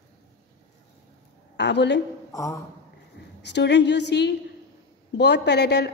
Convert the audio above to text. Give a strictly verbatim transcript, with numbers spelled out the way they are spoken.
आ बोले। A. Student, you see both palatal.